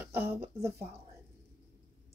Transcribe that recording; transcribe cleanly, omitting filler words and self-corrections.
Of the Fallen.